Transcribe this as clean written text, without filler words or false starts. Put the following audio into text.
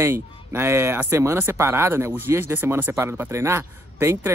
Né, a semana separada, né, os dias de semana separada para treinar, tem que treinar.